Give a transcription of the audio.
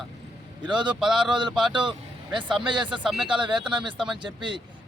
ఈరోజు 16 రోజుల పాటు మేము సమ్మె చేస్తే సమ్మెకాల వేతనం ఇస్తామని చెప్పి.